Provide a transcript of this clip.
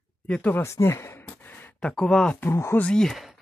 Je to vlastně taková průchozí.